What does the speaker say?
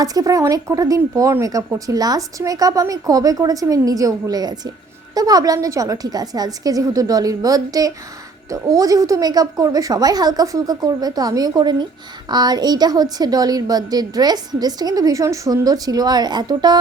আজকে প্রায় অনেক কটা দিন পর মেকআপ করছি। লাস্ট মেকআপ আমি কবে করেছি আমি নিজেও ভুলে গেছি। তো ভাবলাম যে চলো ঠিক আছে, আজকে যেহেতু ডলির বার্থডে, তো ও যেহেতু মেকআপ করবে, সবাই হালকা ফুলকা করবে, তো আমিও করে নিই। আর এইটা হচ্ছে ডলির বার্থডে ড্রেস। ড্রেসটা কিন্তু ভীষণ সুন্দর ছিল, আর এতটা